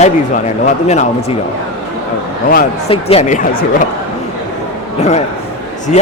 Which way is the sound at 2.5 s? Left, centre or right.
Left.